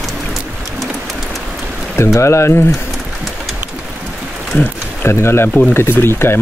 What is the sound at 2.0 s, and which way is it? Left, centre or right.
Speech, left.